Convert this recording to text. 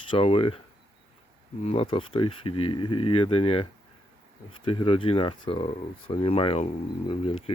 Pszczoły, no to w tej chwili jedynie w tych rodzinach, co nie mają wielkiego.